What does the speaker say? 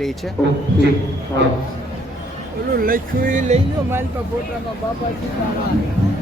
રહી છે. ઓલું લખ્યું એ લઈ લો મારી પાસે ફોટામાં, બાપા સીતારામ.